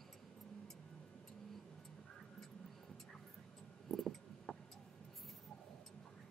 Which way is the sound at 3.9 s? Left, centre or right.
Centre.